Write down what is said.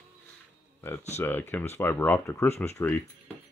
That's Kim's Fiber Optic Christmas tree.